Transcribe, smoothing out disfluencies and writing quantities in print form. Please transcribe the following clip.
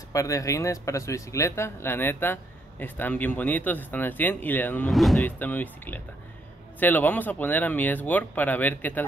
Este par de rines para su bicicleta, la neta, están bien bonitos, están al 100 y le dan un montón de vista a mi bicicleta. Se lo vamos a poner a mi S-Works para ver qué tal.